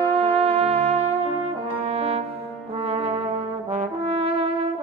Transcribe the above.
(no speech)